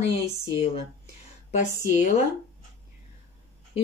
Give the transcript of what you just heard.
Я и сеяла. Посеяла. И